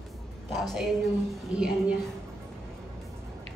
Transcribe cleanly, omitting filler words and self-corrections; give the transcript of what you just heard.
Tapos, ayan yung ihian niya.